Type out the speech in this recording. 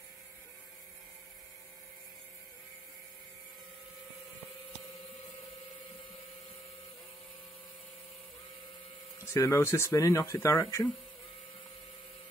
See the motor spinning in opposite direction?